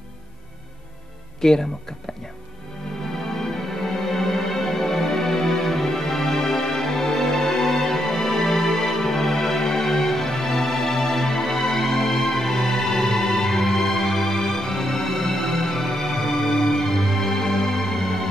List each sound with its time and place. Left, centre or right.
1.4 s speech: centre
3.3 s music: centre